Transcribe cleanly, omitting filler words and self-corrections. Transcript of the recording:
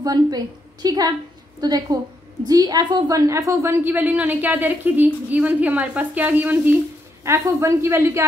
1 पे, ठीक है। तो देखो जी f of 1 की वैल्यू इन्होंने क्या दे रखी थी, गिवन थी हमारे पास, क्या गिवन थी, F of 1 की वैल्यू क्या।